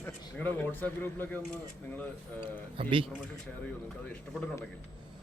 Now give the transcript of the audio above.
നിങ്ങളുടെ വാട്സാപ്പ് ഗ്രൂപ്പിലൊക്കെ ഒന്ന് നിങ്ങൾ ഇൻഫർമേഷൻ ഷെയർ ചെയ്യുമോ, നിങ്ങൾക്ക് അത് ഇഷ്ടപ്പെട്ടിട്ടുണ്ടെങ്കിൽ.